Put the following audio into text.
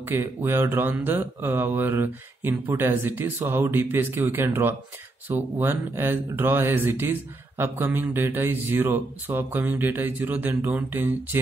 Okay, we have drawn the our input as it is. So how DPSK we can draw? So 1 as draw as it is, upcoming data is 0. So upcoming data is 0, then don't change.